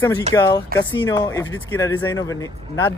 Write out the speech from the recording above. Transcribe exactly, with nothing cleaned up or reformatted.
Jsem říkal, kasíno je vždycky nadizajnovaný.